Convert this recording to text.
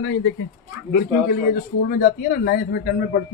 ना, ये देखें लड़कियों के लिए जो स्कूल में जाती है ना, 9th में 10 में पढ़ती।